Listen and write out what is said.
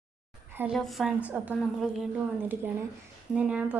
Hello friends, അപ്പം നമ്മൾ വീണ്ടും വന്നിരിക്കുകയാണ്. ഇന്ന് ഞാൻ.